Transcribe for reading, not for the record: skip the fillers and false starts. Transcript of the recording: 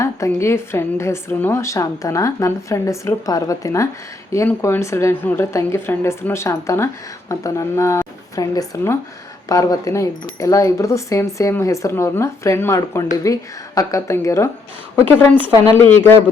ತಂಗಿ ಫ್ರೆಂಡ್ ಹೆಸರು ಶಾಂತನ, ನನ್ನ ಫ್ರೆಂಡ್ ಹೆಸರು ಪಾರ್ವತಿನ. ಏನು ಕೋಇನ್ಸಿಡೆಂಟ್ ನೋಡ್ರಿ, ತಂಗಿ ಫ್ರೆಂಡ್ ಹೆಸರು ಶಾಂತನ ಮತ್ತು ನನ್ನ ಫ್ರೆಂಡ್ ಹೆಸರು ಪಾರ್ವತಿನ. ಇಬ್ರು ಎಲ್ಲ ಇಬ್ರದ್ದು ಸೇಮ್ ಸೇಮ್ ಹೆಸರಿನವ್ರನ್ನ ಫ್ರೆಂಡ್ ಮಾಡ್ಕೊಂಡಿವಿ ಅಕ್ಕ ತಂಗಿಯರು. Okay friends, finally ಈಗ.